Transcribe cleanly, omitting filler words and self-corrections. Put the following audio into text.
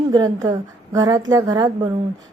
ग्रंथ घरातल्या घरात बनवून.